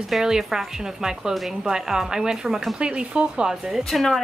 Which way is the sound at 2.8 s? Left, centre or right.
Right.